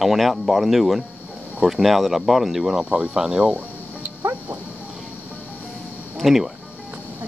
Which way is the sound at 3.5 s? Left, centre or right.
Right.